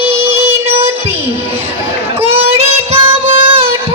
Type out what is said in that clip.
মিনতি করি তব।